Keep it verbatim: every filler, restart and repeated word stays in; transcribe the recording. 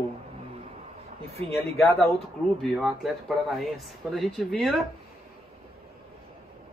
Enfim, é ligado a outro clube, o Atlético Paranaense. Quando a gente vira,